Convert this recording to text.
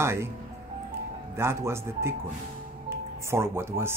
That was the Tikkun for what was